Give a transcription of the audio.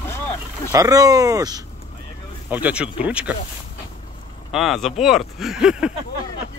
Хорош! А у тебя что тут ручка? А, за борт!